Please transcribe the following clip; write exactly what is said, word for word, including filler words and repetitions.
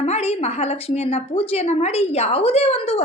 ಮಾಡಿ ಮಹಾಲಕ್ಷ್ಮಿಯನ್ನ ಪೂಜೆಯನ್ನ ಮಾಡಿ ಯಾವುದೇ ಒಂದು.